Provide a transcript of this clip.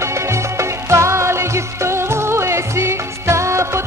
Βάλε γυφτό μου εσύ στα.